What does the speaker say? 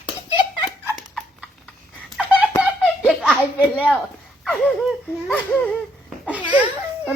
อยากอายไปแล้ว